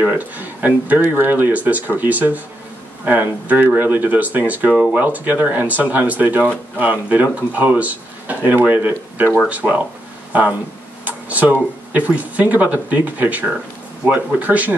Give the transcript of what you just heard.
Do it. And very rarely is this cohesive, and very rarely do those things go well together, and sometimes they don't compose in a way that works well. So if we think about the big picture, what Christian